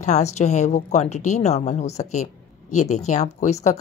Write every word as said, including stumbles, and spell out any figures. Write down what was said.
मिठास जो है वो क्वांटिटी नॉर्मल हो सके। ये देखें, आपको इसका।